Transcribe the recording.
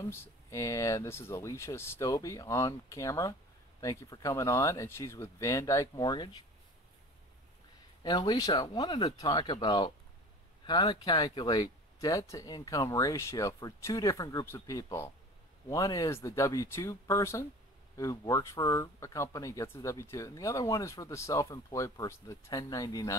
And this is Alicia Stobbe on camera. Thank you for coming on. And she's with VanDyk Mortgage. And Alicia, I wanted to talk about how to calculate debt to income ratio for two different groups of people. One is the W-2 person who works for a company, gets a W-2, and the other one is for the self-employed person, the 1099.